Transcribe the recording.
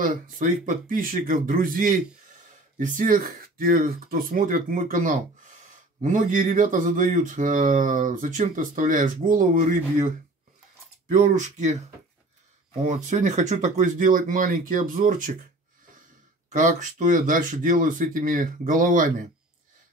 Своих подписчиков, друзей и всех тех, кто смотрит мой канал. Многие ребята задают, зачем ты оставляешь головы рыбьи, перышки. Вот. Сегодня хочу такой сделать маленький обзорчик, как, что я дальше делаю с этими головами.